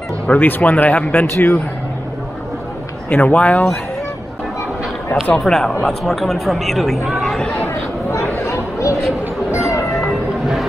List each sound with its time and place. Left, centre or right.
0.3 s speech: left
1.3 s speech: left
3.1 s speech: left
5.2 s speech: centre
7.7 s chatter: left
9.9 s music: centre